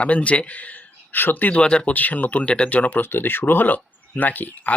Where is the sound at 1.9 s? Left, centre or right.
Left.